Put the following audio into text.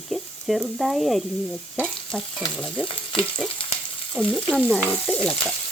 ചെറുതായി അരിഞ്ഞു വെച്ച പച്ചമുളക് ഇട്ട് ഒന്ന് നന്നായിട്ട് ഇളക്കാം.